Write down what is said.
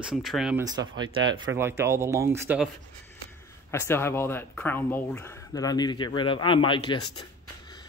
Some trim and stuff like that for like all the long stuff. I still have all that crown mold that I need to get rid of. I might just